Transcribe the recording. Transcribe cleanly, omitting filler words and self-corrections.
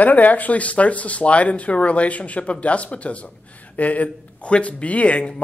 Then it actually starts to slide into a relationship of despotism. It quits being